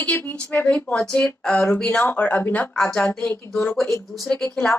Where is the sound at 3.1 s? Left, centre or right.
Left.